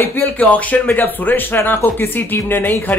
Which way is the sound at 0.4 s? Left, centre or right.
Left.